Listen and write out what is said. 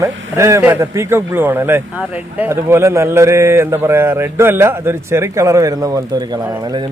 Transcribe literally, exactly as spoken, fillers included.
ഇത് മറ്റേ peacock blue ആണ് അല്ലേ? ആ, റെഡ്. അതുപോലെ നല്ലൊരു, എന്താ പറയാ, റെഡും അല്ല, അതൊരു ചെറി കളർ വരുന്ന പോലത്തെ ഒരു കളറാണ് അല്ലേ?